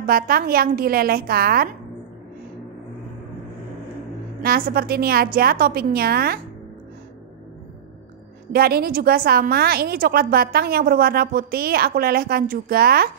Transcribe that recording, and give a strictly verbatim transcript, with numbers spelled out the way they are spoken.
Batang yang dilelehkan. Nah, seperti ini aja toppingnya. Dan ini juga sama, ini coklat batang yang berwarna putih, aku lelehkan juga.